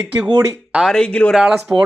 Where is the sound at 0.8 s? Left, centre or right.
Centre.